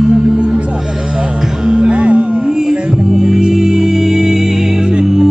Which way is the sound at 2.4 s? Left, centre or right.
Centre.